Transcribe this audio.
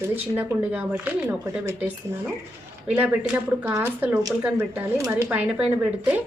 చిన్న కుండి కాబట్టి నేను ఒకటే పెట్టేస్తున్నాను. ఇలా పెట్టినప్పుడు కాస్త లోపలికని పెట్టాలి, మరి పైన పైన పెడితే.